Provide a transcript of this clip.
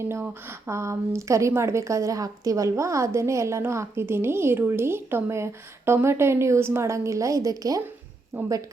ಕರಿ ಮಾಡಬೇಕಾದ್ರೆ ಹಾಕ್ತೀವಲ್ವ, ಅದನ್ನೇ ಎಲ್ಲನೂ ಹಾಕಿದ್ದೀನಿ. ಈರುಳ್ಳಿ, ಟೊಮೆಟೊ ಏನು ಯೂಸ್ ಮಾಡೋಂಗಿಲ್ಲ ಇದಕ್ಕೆ.